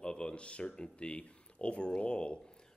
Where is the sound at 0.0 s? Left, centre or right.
Centre.